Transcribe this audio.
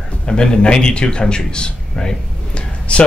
I've been to 92 countries, right? So.